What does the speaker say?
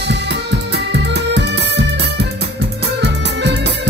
(no speech)